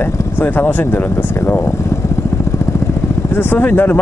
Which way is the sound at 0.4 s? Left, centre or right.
Left.